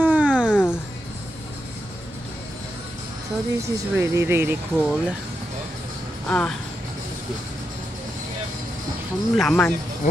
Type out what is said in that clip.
So this is really, really cool. Ah. Ang laman.